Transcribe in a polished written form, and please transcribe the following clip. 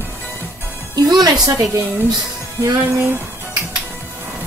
Even when I suck at games, you know what I mean?